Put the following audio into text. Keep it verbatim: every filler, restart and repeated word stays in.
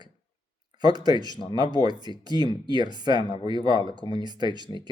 Фактично, на боці Кім Ір Сена воювали комуністичний.